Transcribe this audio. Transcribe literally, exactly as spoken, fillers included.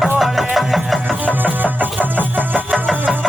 போலே.